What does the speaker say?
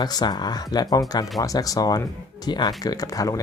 รักษาและป้องกันภาวะแทรกซ้อนที่อาจเกิดกับทารกใน